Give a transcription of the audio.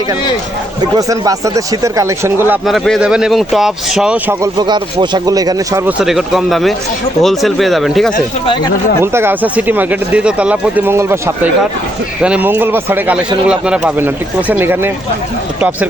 দেখতে পাচ্ছেন বাচ্চাদের শীতের কালেকশনগুলো আপনারা পেয়ে যাবেন এবং টপস সহ সকল প্রকার পোশাকগুলো এখানে সর্বোচ্চ রেকর্ড কম দামে হোলসেল পেয়ে যাবেন, ঠিক আছে। ভুলতা গাউসিয়া সিটি মার্কেটের দ্বিতীয় তলা, প্রতি মঙ্গলবার সাপ্তাহিক হাট। এখানে মঙ্গলবার ছাড়ে কালেকশনগুলো আপনারা পাবেন না। ঠিক পাচ্ছেন এখানে টপসের।